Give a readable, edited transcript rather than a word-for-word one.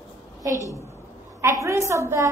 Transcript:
Heading: Address of the